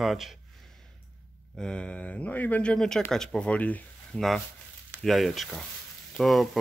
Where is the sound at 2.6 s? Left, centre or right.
Centre.